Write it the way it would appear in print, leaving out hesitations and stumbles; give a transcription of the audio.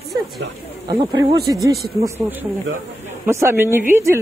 Да. А на привозе 10 мы слышали. Да. Мы сами не видели.